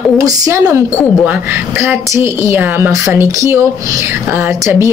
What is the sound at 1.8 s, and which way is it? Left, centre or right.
Speech, right.